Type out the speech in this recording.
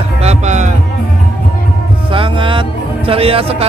Bapak sangat ceria sekali.